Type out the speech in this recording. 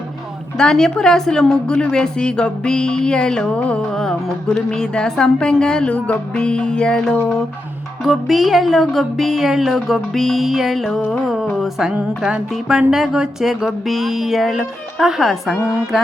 ధాన్యపు రాసులు ముగ్గులు వేసి గొబ్బియ్యలో, ముగ్గులు మీద సంపెంగలు గొబ్బియ్యలో, గొబ్బియ్యలో గొబ్బియ్యలో గొబ్బియ్యలో, సంక్రాంతి పండగొచ్చే గొబ్బియ్యలో, ఆహా సంక్రాంతి.